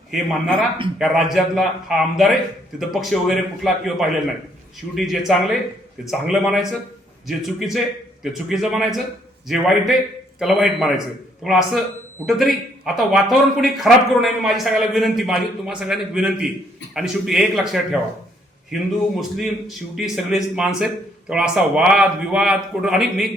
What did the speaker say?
हे मानणारा या राज्यातला हा आमदार आहे. तिथं पक्ष वगैरे कुठला किंवा पाहिलेला नाही. शेवटी जे चांगले ते चांगलं म्हणायचं, जे चुकीचे ते चुकीचं म्हणायचं, जे वाईट आहे त्याला वाईट म्हणायचं. त्यामुळे असं कुठंतरी आता वातावरण कोणी खराब करू नये, मी माझी सगळ्याला विनंती, माझी तुम्हाला सगळ्यांनी एक विनंती. आणि शेवटी एक लक्षात ठेवा, हिंदू मुस्लिम शेवटी सगळेच माणसं आहेत. त्यामुळे असा वाद विवाद कुठं आणि मी.